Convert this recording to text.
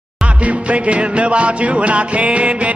I keep thinking about you and I can't get.